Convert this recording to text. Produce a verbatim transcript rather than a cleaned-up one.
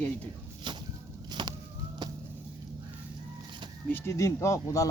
বৃষ্টির দিন তো কোদাল।